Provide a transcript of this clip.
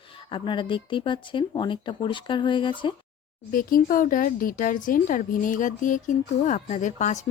আপনারা দেখতেই পাচ্ছেন অনেকটা পরিষ্কার হয়ে গেছে। Baking powder, detergent আর ভিনেগার দিয়ে কিন্তু আপনাদের 5